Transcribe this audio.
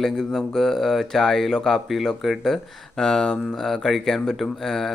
അല്ലെങ്കിൽ നമുക്ക് ചായയിലോ കാപ്പിയിലോ ഒക്കെ ഇട്ട് കഴിക്കാൻ പറ്റും.